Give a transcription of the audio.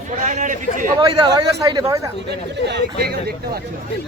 ও বাবাইদা, বাবাইদা সাইডে, বাবাইদা।